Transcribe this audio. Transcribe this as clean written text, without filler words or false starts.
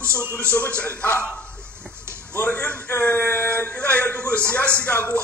Kusoo duli sooma jecel ha. War in Ilaahay hadduu ku siyaasigaagu.